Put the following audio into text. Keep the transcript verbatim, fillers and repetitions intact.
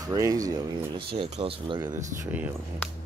Crazy over here. Let's take a closer look at this tree over here.